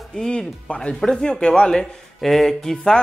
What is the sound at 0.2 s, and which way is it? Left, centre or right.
Speech, centre.